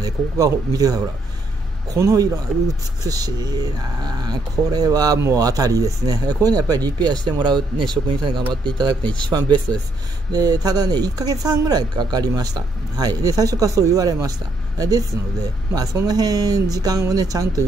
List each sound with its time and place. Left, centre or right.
0.0 s speech: centre